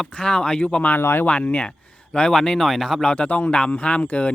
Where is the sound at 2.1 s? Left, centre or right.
Left.